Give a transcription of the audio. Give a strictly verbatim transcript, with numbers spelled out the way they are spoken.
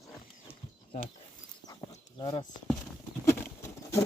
Так, зараз.